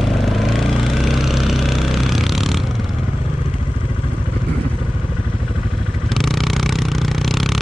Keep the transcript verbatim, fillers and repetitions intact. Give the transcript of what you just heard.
(no speech)